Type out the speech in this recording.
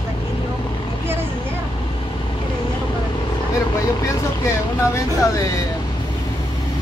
Aquí digo, porque como quiere dinero para empezar. Mire, pues yo pienso que una venta de